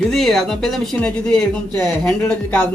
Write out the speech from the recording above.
যদি আপনার পেজা মেশিনে যদি এরকম হ্যান্ডেলটা যদি কাজ